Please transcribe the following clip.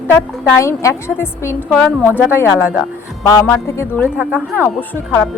Time একসাথে spend করার মজাটাই আলাদা। বাবা মার থেকে দূরে থাকা, হ্যাঁ অবশ্যই খারাপ।